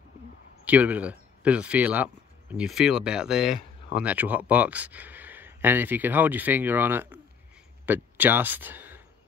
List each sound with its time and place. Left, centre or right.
0.7 s speech: centre